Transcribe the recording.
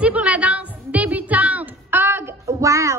Pour la danse débutante, Hog Wild.